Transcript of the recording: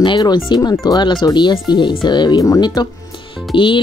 Negro encima en todas las orillas y ahí se ve bien bonito. Y